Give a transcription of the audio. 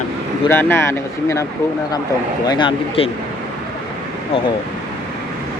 อยู่ด้านหน้าเนี่ยก็สิมีน้ำพุนะท่านผู้ชมสวยงามจริงๆ โอ้โห